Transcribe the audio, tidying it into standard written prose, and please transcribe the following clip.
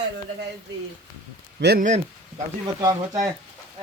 ดูนะคะ FC เมนเมนจับชีพจรหัวใจ